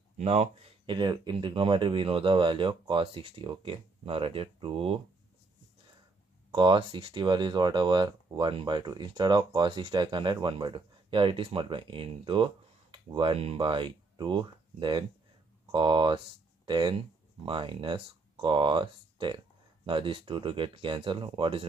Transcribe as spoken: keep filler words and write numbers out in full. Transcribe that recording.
Now in, in trigonometry we know the value of cos sixty. Okay, now write here two cos sixty value is whatever one by two. Instead of cos sixty I can write one by two. Here it is multiplied into one by two, then cos ten minus cos ten. Now these two to get cancelled. What is